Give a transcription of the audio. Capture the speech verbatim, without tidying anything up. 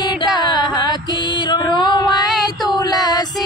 डहकी रोवै तुलसी।